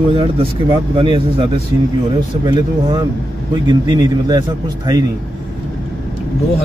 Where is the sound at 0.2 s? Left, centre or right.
Right.